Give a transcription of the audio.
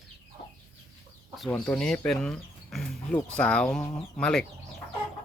ส่วนตัวนี้เป็น ลูกสาวมะเหล็ก